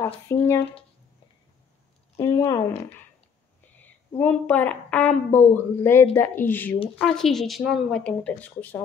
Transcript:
Rafinha, 1-1. Vamos para Arboleda e Gil. Aqui, gente, não vai ter muita discussão.